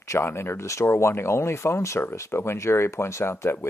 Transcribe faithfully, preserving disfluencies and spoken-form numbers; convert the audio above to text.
John entered the store wanting only phone service, but when Jerry points out that with